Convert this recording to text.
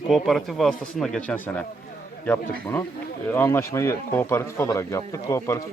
Kooperatif vasıtasıyla geçen sene yaptık bunu. Anlaşmayı kooperatif olarak yaptık. Kooperatif.